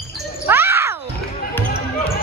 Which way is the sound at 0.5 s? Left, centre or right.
Centre.